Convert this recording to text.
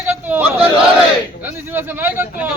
నాయకత్వం, గ్రంధి శ్రీనివాస్ నాయకత్వం.